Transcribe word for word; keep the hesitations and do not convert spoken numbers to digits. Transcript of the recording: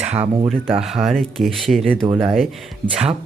ঝামর তাহার কেশের দোলায় ঝাঁপ।